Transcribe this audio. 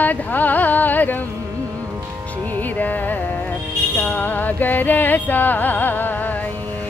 Dharam Kshira Sagara Sai.